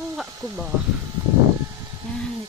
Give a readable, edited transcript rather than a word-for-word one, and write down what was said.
Kuha ko ba? Yan.